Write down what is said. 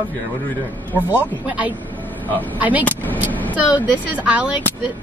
Here, what are we doing? We're vlogging. Wait, I make. So this is Alex.